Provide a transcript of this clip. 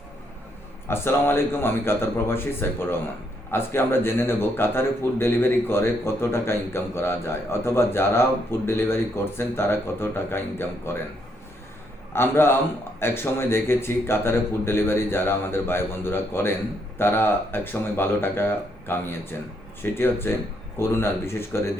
আসসালামু আলাইকুম, আমি কাতার প্রবাসী সাইফুর রহমান। আজকে আমরা জেনে নেব কাতারে ফুড ডেলিভারি করে কত টাকা ইনকাম করা যায়, অথবা যারা ফুড ডেলিভারি করছেন তারা কত টাকা ইনকাম করেন। আমরা একসময় দেখেছি কাতারে ফুড ডেলিভারি যারা আমাদের ভাই বন্ধুরা করেন তারা একসময় ভালো টাকা কামিয়েছেন। সেটি হচ্ছে করোনার, বিশেষ করে।